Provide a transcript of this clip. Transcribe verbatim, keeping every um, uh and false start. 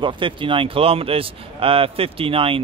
Got fifty-nine kilometers, uh, fifty-nine.